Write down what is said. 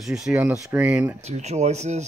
As you see on the screen, two choices.